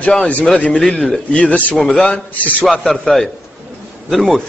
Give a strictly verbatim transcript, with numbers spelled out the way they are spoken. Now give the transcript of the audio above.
Yezmer ad yemlil yid-s wemdan si teswiɛt ar tayeḍ. D lmut.